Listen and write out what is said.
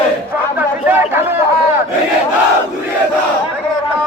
সন্ত্রাসীদের কালো হাত। ভেঙে দাও, গুড়িয়ে দাও।